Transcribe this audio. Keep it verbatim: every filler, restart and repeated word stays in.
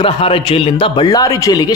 ಅಗ್ರಹಾರ ಜೈಲಿನಿಂದ ಬಳ್ಳಾರಿ ಜೈಲಿಗೆ.